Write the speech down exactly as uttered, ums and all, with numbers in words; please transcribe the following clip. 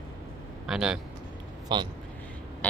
I know, fun.